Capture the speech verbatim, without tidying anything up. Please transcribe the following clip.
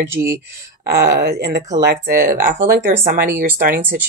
Uh, in the collective. I feel like there's somebody you're starting to